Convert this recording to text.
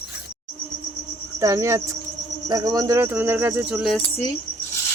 তা আমি আজ দেখো বন্ধুরা তোমাদের কাছে চলে এসেছি।